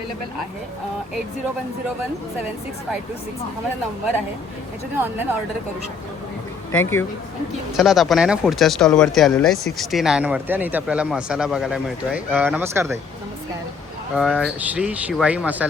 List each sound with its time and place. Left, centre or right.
4.9 s speech: centre
6.7 s speech: centre
14.2 s speech: centre